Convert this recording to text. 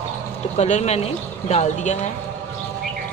तो कलर मैंने डाल दिया है।